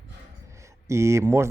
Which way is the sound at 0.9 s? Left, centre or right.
Right.